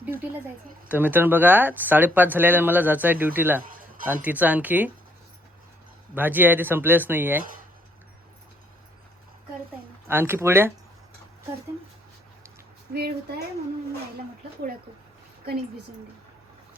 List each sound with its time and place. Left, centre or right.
0.0 s a sound: centre
0.9 s speech: centre
6.1 s speech: centre
10.1 s speech: centre
12.9 s speech: right